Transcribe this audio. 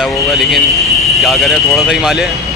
होगा, लेकिन क्या करें, थोड़ा सा ही माल है।